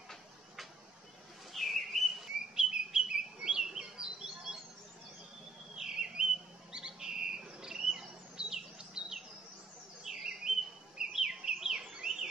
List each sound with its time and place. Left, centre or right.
1.5 s whistling: centre
2.5 s bird: centre
5.8 s bird: centre